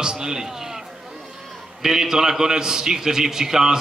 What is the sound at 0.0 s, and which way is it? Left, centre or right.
A man's voice, right.